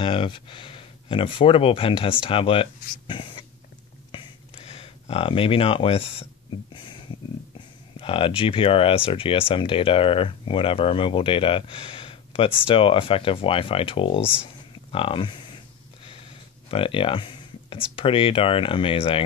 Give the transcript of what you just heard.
Have an affordable Pentest tablet. Maybe not with GPRS or GSM data or whatever, mobile data, but still effective Wi-Fi tools. But yeah, it's pretty darn amazing.